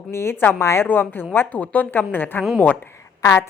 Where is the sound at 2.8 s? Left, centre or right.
Left.